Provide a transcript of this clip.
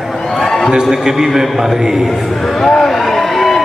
Desde que vive en Madrid.